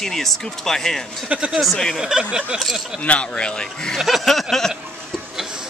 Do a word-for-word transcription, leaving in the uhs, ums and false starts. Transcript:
Is scooped by hand, just so you know. Not really.